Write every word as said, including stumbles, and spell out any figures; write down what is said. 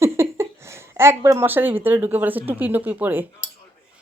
একবার মশারির ভিতরে ঢুকে পড়েছে টুপি নুপি পরে।